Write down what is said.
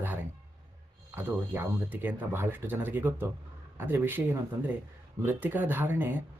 ಧಾರಣೆ. ಅದು ಯಾವ ಮೃತ್ತಿಕೆ ಅಂತ ಬಹಳಷ್ಟು ಜನರಿಗೆ ಗೊತ್ತು. ಆದರೆ ವಿಷಯ ಏನು ಅಂತಂದರೆ, ಮೃತ್ತಿಕಾ ಧಾರಣೆ.